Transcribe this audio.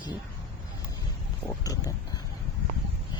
போட்டிருக்கேன்.